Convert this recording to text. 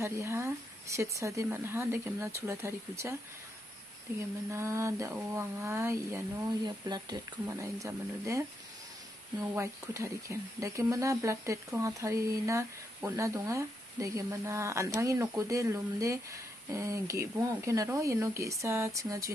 Tariaha, set-sade man·aha, dakemina chola tarikuja. Dakemina da·o anga iano ia blood red-ko man·ain ja·manode white-ko tarigen. Dakemina blood red-ko anga tarina on·a donga. Dakemina an·tangni nokode loomde ge·bonga ong·gen aro iano ge·sa chinga.